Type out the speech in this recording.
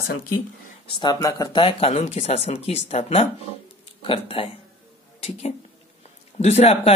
शासन की स्थापना करता है, कानून के शासन की स्थापना करता है। ठीक है, दूसरा आपका।